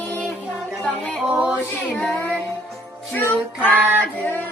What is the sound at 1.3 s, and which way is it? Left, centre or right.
Female singing, centre.